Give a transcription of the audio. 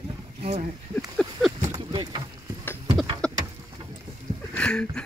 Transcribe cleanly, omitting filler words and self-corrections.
All right. Too big.